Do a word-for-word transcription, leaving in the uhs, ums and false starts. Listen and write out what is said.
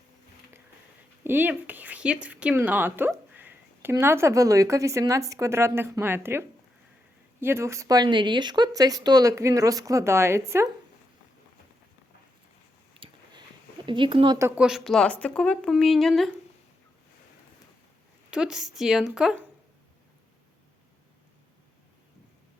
І вхід в кімнату. Кімната велика, вісімнадцять квадратних метрів. Є двохспальне ліжко. Цей столик, він розкладається. Вікно також пластикове, поміняне. Тут стінка.